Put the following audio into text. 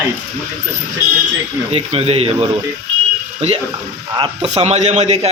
मुलींचं शिक्षण हेच एकमेव. एकमेव ध्येय आहे, बरोबर. ते म्हणजे आता समाजामध्ये काय.